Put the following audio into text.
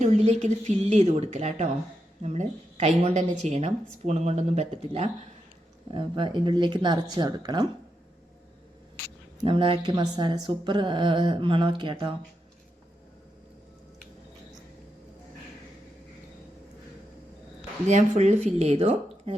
ഉള്ളിലേക്ക് ഇത് ഫില്ല് ചെയ്ത് കൊടുക്കല കേട്ടോ. നമ്മൾ കൈ കൊണ്ട് തന്നെ ചെയ്യണം, സ്പൂണും കൊണ്ടൊന്നും പറ്റത്തില്ല. അപ്പോൾ ഇതിന്റെ ഉള്ളിലേക്ക് നിറച്ച് കൊടുക്കണം. നമ്മളാക്കിയ മസാല സൂപ്പർ മണമൊക്കെ കേട്ടോ. ഇത് ഞാൻ ഫുള്ള് ഫില്ല് ചെയ്തു.